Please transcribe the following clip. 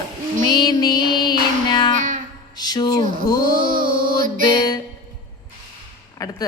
മിനീന ഷുഹൂദ്. അടുത്ത.